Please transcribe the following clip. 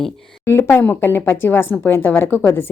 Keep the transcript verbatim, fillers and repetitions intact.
ఉల్లిపాయ ముక్కల్ని పచ్చి వాసన పోయేంత వరకు కొద్దిసేపు.